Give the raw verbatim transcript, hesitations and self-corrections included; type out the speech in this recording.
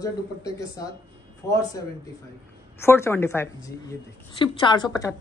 दुपट्टे के साथ four seventy five. Four seventy five जी, ये देखिए। सिर्फ चार सौ पचहत्तर।